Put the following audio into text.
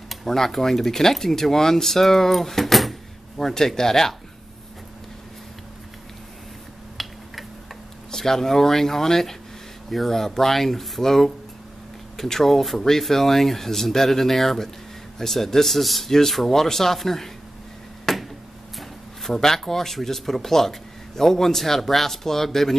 We're not going to be connecting to one, so we're going to take that out. It's got an O-ring on it. Your brine flow control for refilling is embedded in there, but I said this is used for water softener. For backwash, we just put a plug. The old ones had a brass plug. They've been